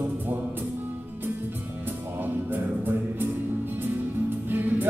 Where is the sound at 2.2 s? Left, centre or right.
Right.